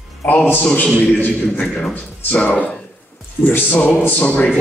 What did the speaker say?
All the social medias you can think of. So we are so, so grateful.